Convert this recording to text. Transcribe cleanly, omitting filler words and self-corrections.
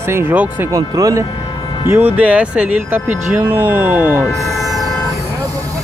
Sem jogo, sem controle. E o DS ali, ele tá pedindo.